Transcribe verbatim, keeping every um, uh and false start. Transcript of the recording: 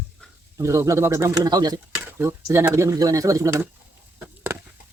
તો મિત્રો, ગુલાબજાંબુ આપણે બ્રાઉન કલરના થવા છે. તો પછી આને આપણે બે મિનિટ જેવા એને ચડવા દઈશું ગુલાબજાંબુ.